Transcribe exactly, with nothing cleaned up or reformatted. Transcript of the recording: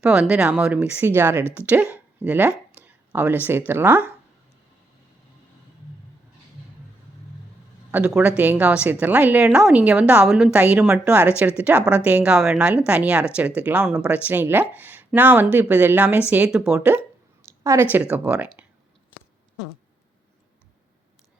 இப்போ வந்து நாம் ஒரு மிக்சி ஜார் எடுத்துகிட்டு இதில் அவலை சேர்த்துடலாம். அது கூட தேங்காவை சேர்த்துடலாம். இல்லைன்னா நீங்கள் வந்து அவலும் தயிரும் மட்டும் அரைச்சி எடுத்துகிட்டு அப்புறம் தேங்காய் வேணாலும் தனியாக அரைச்சி எடுத்துக்கலாம், ஒன்றும் பிரச்சனை இல்லை. நான் வந்து இப்போ இது எல்லாமே சேர்த்து போட்டு அரைச்செடுக்க போகிறேன்.